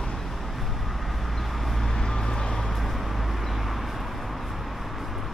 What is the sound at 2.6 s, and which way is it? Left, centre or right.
Vehicle, centre.